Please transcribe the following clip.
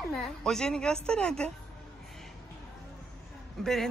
Mi? Ojeni göster hadi. Beren.